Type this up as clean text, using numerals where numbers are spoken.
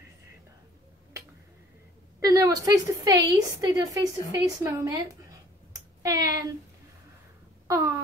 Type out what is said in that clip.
Then there was Face to Face. They did a face to face moment. And